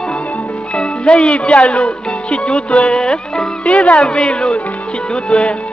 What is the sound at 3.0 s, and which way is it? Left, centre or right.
Music, centre.